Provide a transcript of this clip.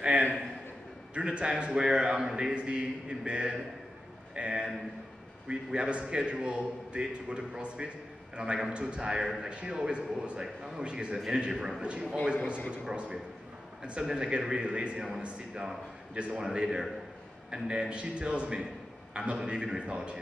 And during the times where I'm lazy in bed and we have a scheduled date to go to CrossFit, and I'm like, I'm too tired. Like, she always goes, like, I don't know where she gets the energy from, but she always wants to go to CrossFit. And sometimes I get really lazy and I want to sit down, just want to lay there. And then she tells me, I'm not leaving without you.